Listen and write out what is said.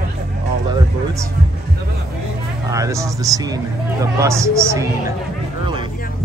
All leather boots. All right, this is the scene, the bus scene. Early.